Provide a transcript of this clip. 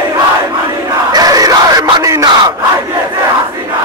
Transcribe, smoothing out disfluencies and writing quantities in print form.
এই রায় মানি না।